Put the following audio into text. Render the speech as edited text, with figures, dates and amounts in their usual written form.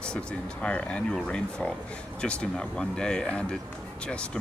Of the entire annual rainfall just in that one day, and it just